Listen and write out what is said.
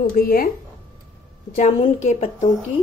हो गई है जामुन के पत्तों की।